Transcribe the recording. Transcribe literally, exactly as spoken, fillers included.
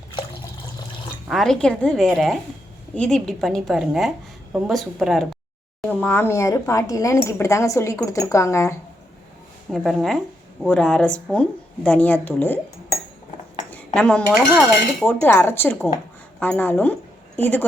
அரைக்கிறது வேறு, இது இப்படி பண்ணி பாருங்கள், ரொம்ப சூப்பராக இருக்கும். எங்கள் மாமியார் பாட்டிலாம் எனக்கு இப்படி தாங்க சொல்லி கொடுத்துருக்காங்க. இங்கே பாருங்கள், ஒரு அரை ஸ்பூன் தனியாத்தூள். நம்ம மிளகா வந்து போட்டு அரைச்சிருக்கோம், ஆனாலும் இது.